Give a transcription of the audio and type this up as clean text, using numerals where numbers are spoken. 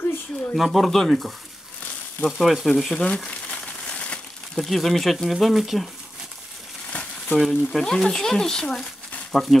Набор домиков. Доставай следующий домик. Такие замечательные домики. Стоили ни копеечки. Следующего. Как нет?